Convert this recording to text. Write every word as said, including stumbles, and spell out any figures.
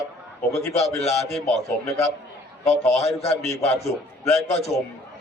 ผมก็คิดว่าเวลาที่เหมาะสมนะครับ ก็ขอให้ทุกท่านมีความสุข และก็ชม